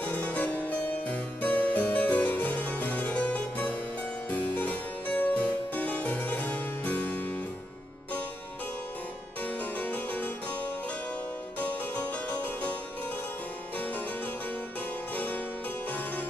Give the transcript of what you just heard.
(no speech)